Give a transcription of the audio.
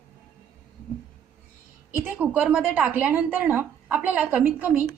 इथे कुकरमध्ये टाकल्यानंतर ना आपल्याला कमीत कमी